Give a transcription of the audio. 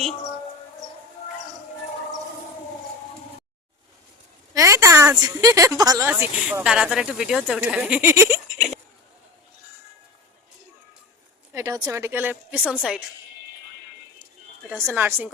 এই তাজ, ভালো আছি। দাঁড়া, তোর একটু ভিডিওতে উঠাই। এটা হচ্ছে মেডিকেলের পিছন সাইড, এটা হচ্ছে নার্সিং।